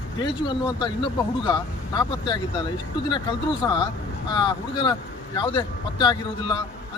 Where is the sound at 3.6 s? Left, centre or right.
Centre.